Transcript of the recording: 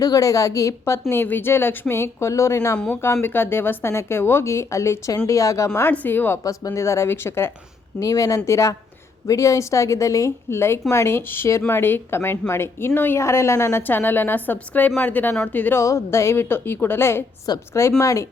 ಬಿಡುಗಡೆಗಾಗಿ ಪತ್ನಿ ವಿಜಯಲಕ್ಷ್ಮಿ ಕೊಲ್ಲೂರಿನ ಮೂಕಾಂಬಿಕಾ ದೇವಸ್ಥಾನಕ್ಕೆ ಹೋಗಿ ಅಲ್ಲಿ ಚಂಡಿಯಾಗ ಮಾಡಿಸಿ ವಾಪಸ್ ಬಂದಿದ್ದಾರೆ. ವೀಕ್ಷಕರೇ, ನೀವೇನಂತೀರಾ? ವಿಡಿಯೋ ಇಷ್ಟ ಆಗಿದ್ದಲ್ಲಿ ಲೈಕ್ ಮಾಡಿ, ಶೇರ್ ಮಾಡಿ, ಕಮೆಂಟ್ ಮಾಡಿ. ಇನ್ನೂ ಯಾರೆಲ್ಲ ನನ್ನ ಚಾನಲನ್ನು ಸಬ್ಸ್ಕ್ರೈಬ್ ಮಾಡ್ತೀರಾ ನೋಡ್ತಿದ್ದೀರೋ, ದಯವಿಟ್ಟು ಈ ಕೂಡಲೇ ಸಬ್ಸ್ಕ್ರೈಬ್ ಮಾಡಿ.